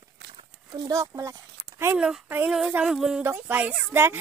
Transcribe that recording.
Bundok, malaki. Ay no, ayun yung isang bundok, guys.